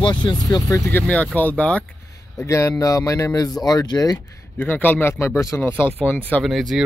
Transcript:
Questions, feel free to give me a call back. Again, my name is RJ. You can call me at my personal cell phone, 780.